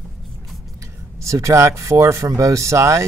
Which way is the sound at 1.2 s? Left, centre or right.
Right.